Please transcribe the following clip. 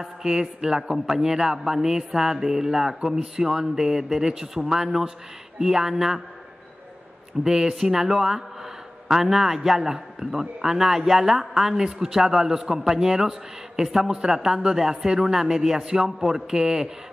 Vázquez, la compañera Vanessa de la Comisión de Derechos Humanos y Ana de Sinaloa, Ana Ayala, perdón, Ana Ayala, han escuchado a los compañeros. Estamos tratando de hacer una mediación porque